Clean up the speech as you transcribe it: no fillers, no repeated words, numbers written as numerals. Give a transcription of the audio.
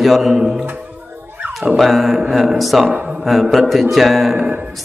យន្ត ឧបាសកព្រឹទ្ធាចារ្យ។